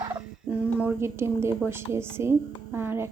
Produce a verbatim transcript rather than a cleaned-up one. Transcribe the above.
মুরগির ডিম দিয়ে বসিয়েছি। আর।